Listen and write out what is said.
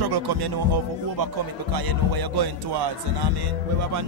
Struggle come, you know how to overcome it because you know where you're going towards, you know what I mean? We have a